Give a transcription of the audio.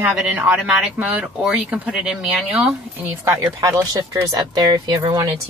Have it in automatic mode, or you can put it in manual, and you've got your paddle shifters up there if you ever wanted to